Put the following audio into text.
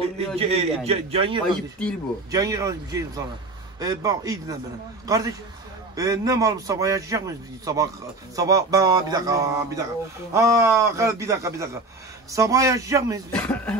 Olmuyor değil yani. Can yer kardeş. Ayıp değil bu. Can yer kardeş, bir şey diyeyim sana. Bak iyi dinle beni. Kardeş ne malum sabah yaşayacak mıyız biz? Sabah ben bir dakika, bir dakika. Ha kardeş, bir dakika, bir dakika. Sabah yaşayacak mıyız biz?